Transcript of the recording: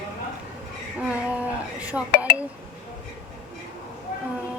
সকাল।